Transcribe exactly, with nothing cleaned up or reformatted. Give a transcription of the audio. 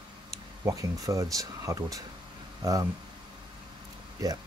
Wockingford's Huddled. Um, yeah.